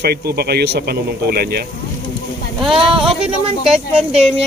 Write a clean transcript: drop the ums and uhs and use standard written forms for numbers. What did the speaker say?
Satisfied po ba kayo sa panunungkulan niya? Ah, okay naman kahit pandemya.